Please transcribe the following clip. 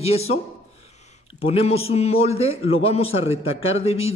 Yeso, ponemos un molde, lo vamos a retacar de vidrio.